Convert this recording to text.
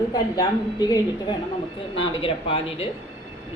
ഇതെല്ലാം ഉരുട്ടി കഴിഞ്ഞിട്ട് വേണം നമുക്ക് നാളികേരപ്പാലിൽ.